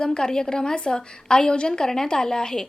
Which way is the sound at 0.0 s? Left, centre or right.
Left.